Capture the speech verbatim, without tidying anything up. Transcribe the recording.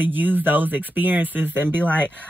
Use those experiences and be like,